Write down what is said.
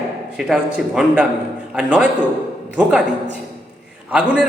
সেটা হচ্ছে ভণ্ডামি, আর নয়তো ধোঁকা দিচ্ছে। আগুনের।